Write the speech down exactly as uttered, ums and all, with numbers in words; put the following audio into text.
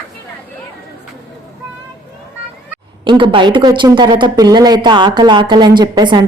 ఇంకా బయటకు వచ్చిన తర్వాత పిల్లలైతే ఆకలి ఆకలి అని చెప్పేసి.